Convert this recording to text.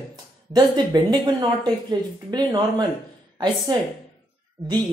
Thus the bending will not take place, it will be normal. I said the